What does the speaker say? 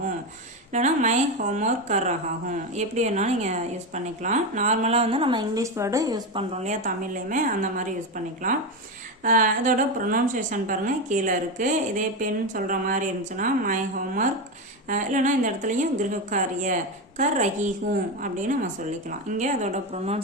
இல்லைனா my homework कर रहा हूँ, எப்படி வேணாலும் நீங்கள் யூஸ் பண்ணிக்கலாம். நார்மலாக வந்து நம்ம English word use பண்ணுறோம் இல்லையா, தமிழ்லையுமே அந்த மாதிரி யூஸ் பண்ணிக்கலாம். இதோட ப்ரொனவுன்சியேஷன் பாருங்கள், கீழே இருக்குது. இதே பெண் சொல்கிற மாதிரி இருந்துச்சுன்னா my homework, இல்லைன்னா இந்த இடத்துலையும் गृह कार्य कर रही हूँ அப்படின்னு நம்ம சொல்லிக்கலாம். இங்கே அதோட.